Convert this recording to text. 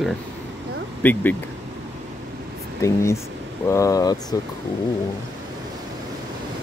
There. Big, big thingies. Wow, that's so cool.